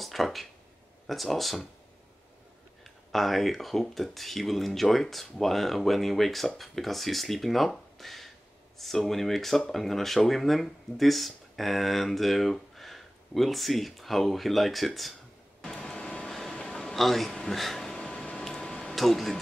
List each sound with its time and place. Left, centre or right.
0.0 s speech: centre
2.8 s speech: centre
15.7 s vehicle: centre
16.5 s a sound: centre
18.9 s speech: centre